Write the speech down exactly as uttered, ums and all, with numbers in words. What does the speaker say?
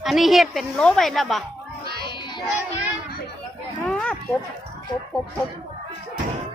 อันนี้เฮ็ดเป็นโลไว้แล้วบ่ อ้ากบกบกบกบ